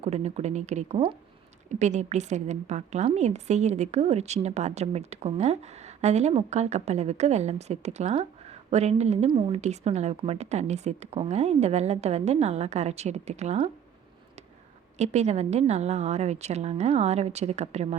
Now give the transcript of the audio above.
உடனுக்குடனே கிடைக்கும். இப்போ இதை எப்படி செய்கிறதுன்னு பார்க்கலாம். இது செய்கிறதுக்கு ஒரு சின்ன பாத்திரம் எடுத்துக்கோங்க. அதில் 3/4 கப் அளவுக்கு வெல்லம் சேர்த்துக்கலாம். ஒரு 2லேருந்து 3 டீஸ்பூன் அளவுக்கு மட்டும் தண்ணி சேர்த்துக்கோங்க. இந்த வெல்லத்தை வந்து நல்லா கரைச்சி எடுத்துக்கலாம். இப்போ இதை வந்து நல்லா ஆற வச்சிடலாங்க. ஆற வச்சதுக்கப்புறமா.